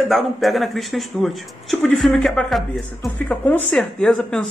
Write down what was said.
Dado um pega na Kristen Stewart. Tipo de filme quebra-cabeça. Tu fica com certeza pensando.